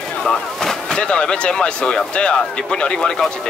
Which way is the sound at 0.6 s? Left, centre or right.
Centre.